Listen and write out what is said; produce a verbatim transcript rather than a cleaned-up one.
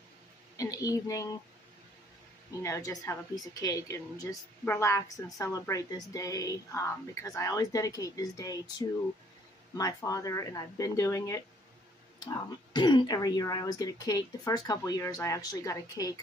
In the evening, you know, just have a piece of cake and just relax and celebrate this day, um, because I always dedicate this day to my father, and I've been doing it. Um, every year I always get a cake. The first couple years I actually got a cake.